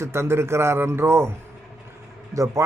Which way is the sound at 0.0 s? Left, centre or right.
Right.